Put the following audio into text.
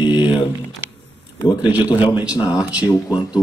Eu acredito realmente na arte, o quanto.